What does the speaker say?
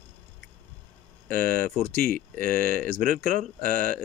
Forte sprinkler.